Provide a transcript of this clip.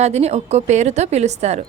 వ్యాధిని ఒక్కో పేరుతో పిలుస్తారు.